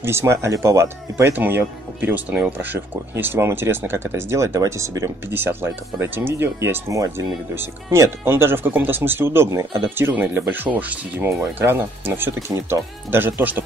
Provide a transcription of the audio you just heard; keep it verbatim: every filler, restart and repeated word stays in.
Весьма аляповат, и поэтому я переустановил прошивку. Если вам интересно, как это сделать, давайте соберем пятьдесят лайков под этим видео, и я сниму отдельный видосик. Нет, он даже в каком-то смысле удобный, адаптированный для большого шестидюймового экрана, но все-таки не то. Даже то, что